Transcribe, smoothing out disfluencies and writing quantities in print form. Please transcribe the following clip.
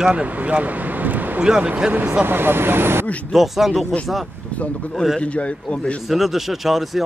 Uyanın, uyanın. Uyanın, kendini satanlar uyanın. 99'a 99 12. Ay 15'inde. Sınır dışı çağrısı.